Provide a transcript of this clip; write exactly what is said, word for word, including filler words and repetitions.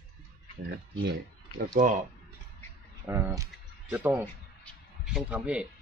นะฮะเหนื่อยแล้วก็ อ่าจะต้อง ต้องทำให้